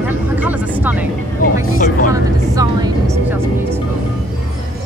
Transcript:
Her colours are stunning. Her use of colour, the design is just beautiful.